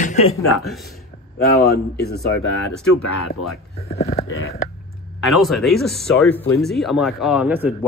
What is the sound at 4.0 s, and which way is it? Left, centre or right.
Speech, left.